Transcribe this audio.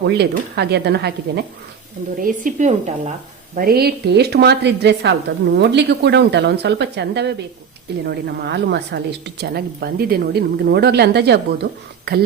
ಒಳ್ಳೆಯದು. ಹಾಗೆ ಅದನ್ನು ಹಾಕಿದ್ದೇನೆ. ಒಂದು ರೆಸಿಪಿ ಉಂಟಲ್ಲ, ಬರೀ ಟೇಸ್ಟ್ ಮಾತ್ರ ಇದ್ದರೆ ಸಾಲದು, ಅದು ನೋಡಲಿಕ್ಕೆ ಕೂಡ ಉಂಟಲ್ಲ ಒಂದು ಸ್ವಲ್ಪ ಚಂದವೇ ಬೇಕು. ಇಲ್ಲಿ ನೋಡಿ, ನಮ್ಮ ಆಲೂ ಮಸಾಲೆ ಎಷ್ಟು ಚೆನ್ನಾಗಿ ಬಂದಿದೆ ನೋಡಿ. ನಿಮ್ಗೆ ನೋಡುವಾಗಲೇ ಅಂದಾಜಾಗ್ಬೋದು.